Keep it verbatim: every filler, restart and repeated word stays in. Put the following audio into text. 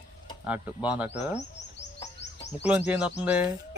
అటు బాగుంది. అటు ముక్కులోంచి ఏంది వస్తుంది?